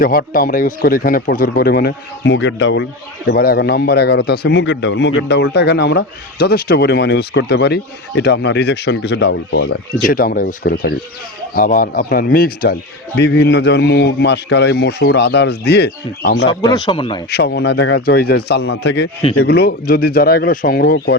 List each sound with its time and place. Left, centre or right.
0.0 s a man's voice: left
16.5 s speech: centre
17.3 s a man's voice: left